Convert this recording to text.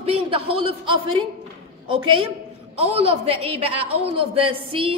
Being the whole of offering, okay, all of the إيه بقى، all of the.